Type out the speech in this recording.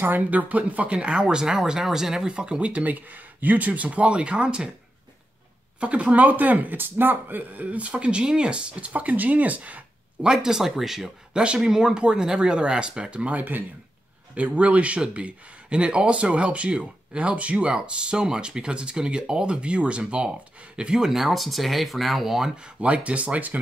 Time they're putting fucking hours and hours and hours in every fucking week to make YouTube some quality content. Fucking promote them. It's not, it's fucking genius. It's fucking genius. Like dislike ratio. That should be more important than every other aspect, in my opinion. It really should be. And it also helps you. It helps you out so much because it's going to get all the viewers involved. If you announce and say, hey, from now on, like dislike's going to